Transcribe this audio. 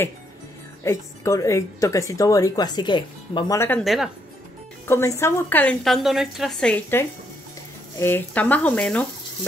El toquecito boricua, así que vamos a la candela. Comenzamos calentando nuestro aceite. Está más o menos.